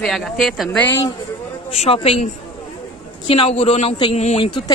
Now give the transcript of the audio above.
VHT também. Shopping que inaugurou não tem muito tempo.